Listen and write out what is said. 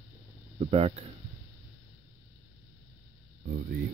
The back of the